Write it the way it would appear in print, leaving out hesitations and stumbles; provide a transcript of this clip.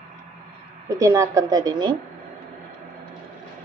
ಪುದೀನ ಹಾಕ್ಕೊಂತ ಇದ್ದೀನಿ.